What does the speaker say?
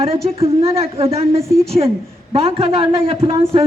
Aracı kılınarak ödenmesi için bankalarla yapılan